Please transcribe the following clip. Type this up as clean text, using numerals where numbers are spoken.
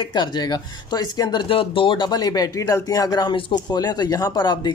कर जाएगा। तो इसके अंदर जो दो AA battery डलती हैं, अगर हम इसको खोलें तो यहाँ पर आप देख।